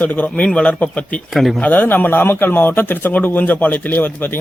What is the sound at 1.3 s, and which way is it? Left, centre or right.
Speech, centre.